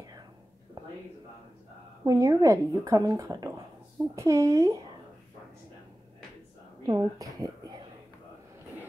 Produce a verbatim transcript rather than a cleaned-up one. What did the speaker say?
When you're ready, you come and cuddle. Okay? Okay.